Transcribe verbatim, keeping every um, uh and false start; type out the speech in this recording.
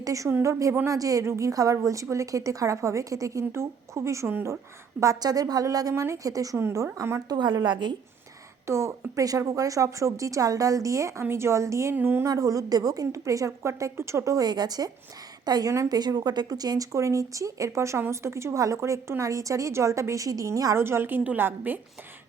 খেতে সুন্দর, ভেবো না যে রুগীর খাবার বলছি বলে খেতে খারাপ হবে, খেতে কিন্তু খুবই সুন্দর। বাচ্চাদের ভালো লাগে মানে খেতে সুন্দর, আমার তো ভালো লাগেই। তো প্রেশার কুকারে সব সবজি চাল ডাল দিয়ে আমি জল দিয়ে নুন আর হলুদ দেবো, কিন্তু প্রেশার কুকারটা একটু ছোটো হয়ে গেছে, তাই জন্য আমি প্রেশার কুকারটা একটু চেঞ্জ করে নিচ্ছি। এরপর সমস্ত কিছু ভালো করে একটু নাড়িয়ে চাড়িয়ে, জলটা বেশি দিইনি, আরও জল কিন্তু লাগবে।